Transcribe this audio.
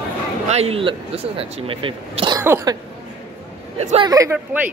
This is actually my favorite. It's my favorite place.